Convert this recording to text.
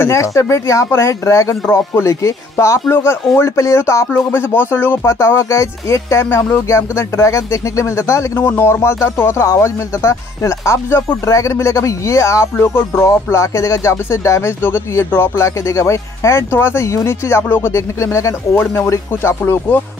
Next update यहाँ पर है ड्रैगन ड्रॉप को लेके। तो आप लोग अगर ओल्ड प्लेयर हो तो आप लोगों में से बहुत सारे लोगों को पता होगा गाइस, एक टाइम में हम लोग गेम के अंदर ड्रैगन देखने के लिए मिलता था, लेकिन वो नॉर्मल था, थोड़ा थोड़ा आवाज मिलता था। लेकिन अब जो आपको ड्रैगन मिलेगा भाई, ये आप लोगों को ड्रॉप ला के देगा। जब इसे डैमेज दोगे तो ये ड्रॉप ला के देगा भाई। एंड थोड़ा सा यूनिक चीज आप लोगों को देखने के लिए मिलेगा and old memory कुछ आप लोगों को।